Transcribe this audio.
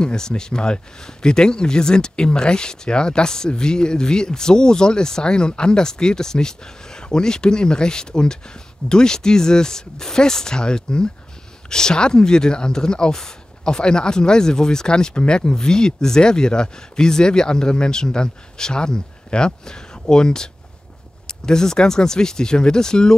Es nicht mal. Wir denken, wir sind im Recht, ja, so soll es sein und anders geht es nicht. Und ich bin im Recht und durch dieses Festhalten schaden wir den anderen auf eine Art und Weise, wo wir es gar nicht bemerken, wie sehr wir anderen Menschen dann schaden, ja. Und das ist ganz, ganz wichtig, wenn wir das